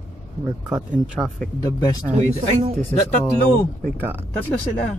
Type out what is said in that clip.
We're caught in traffic. The best way. Ay, This is tatlo. All we got. Tatlo sila.